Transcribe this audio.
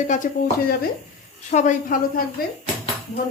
কাছে পৌঁছে যাবে। সবাই ভালো থাকবেন।